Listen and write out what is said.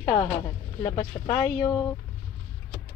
Labas na tayo.